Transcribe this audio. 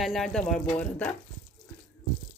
Yerlerde var bu arada.